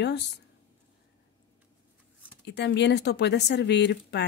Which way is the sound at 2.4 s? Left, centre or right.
Left.